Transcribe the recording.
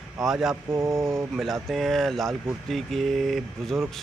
आज आपको मिलाते हैं लाल कुर्ती के बुज़ुर्ग।